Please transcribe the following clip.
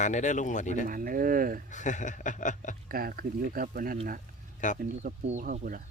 านได้เด้อลุงวันนี้เด้อ มันเด้อ ก็ขึ้นอยู่กับอันนั้นละ ครับ ขึ้นอยู่กับปู่เฮาพุ่นล่ะ